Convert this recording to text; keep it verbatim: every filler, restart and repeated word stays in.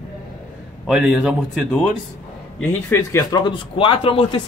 Olha aí os amortecedores. E a gente fez o quê? A troca dos quatro amortecedores.